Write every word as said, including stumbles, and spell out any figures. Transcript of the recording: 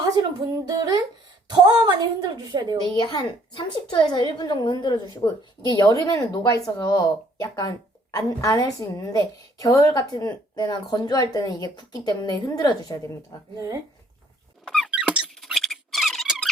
하시는 분들은 더 많이 흔들어 주셔야 돼요. 네, 이게 한 삼십 초에서 일 분 정도 흔들어 주시고 이게 여름에는 녹아 있어서 약간 안, 안 할 수 있는데 겨울 같은 데나 건조할 때는 이게 굳기 때문에 흔들어 주셔야 됩니다. 네.